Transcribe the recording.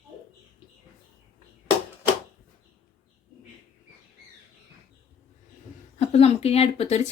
അപ്പോൾ നമുക്കിനി അടുപ്പത്തൊരു